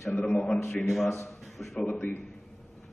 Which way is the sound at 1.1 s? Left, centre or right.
Left.